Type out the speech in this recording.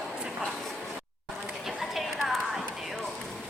없을 거라고. 예카테리나인데요.